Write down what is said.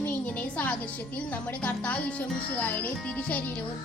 വീഞ്ഞിന്റെയും സാദൃശ്യത്തിൽ നമ്മുടെ കർത്താവ് ഈശോമിശിഹായുടെ തിരുശരീരവും.